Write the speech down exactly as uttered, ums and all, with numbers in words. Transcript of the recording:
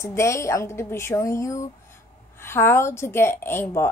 Today I'm going to be showing you how to get aimbot.